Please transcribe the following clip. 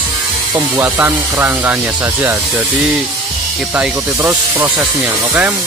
pembuatan kerangkanya saja. Jadi kita ikuti terus prosesnya, oke?